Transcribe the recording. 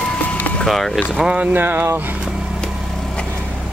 The car is on now.